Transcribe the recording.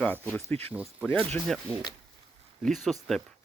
Туристичного спорядження у Лісостеп.